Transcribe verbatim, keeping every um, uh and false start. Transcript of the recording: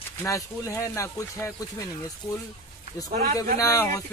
ना स्कूल है, ना कुछ है, कुछ भी नहीं है। स्कूल स्कूल के बिना।